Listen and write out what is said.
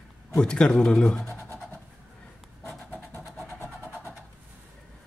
Όχι, τι καρδούλα λέω.